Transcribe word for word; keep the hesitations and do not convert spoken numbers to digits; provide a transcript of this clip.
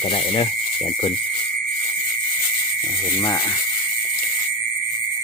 ก็ได้เนอะแขนเพิ่น เห็นมา